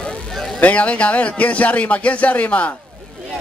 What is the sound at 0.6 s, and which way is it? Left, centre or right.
A man's voice, left.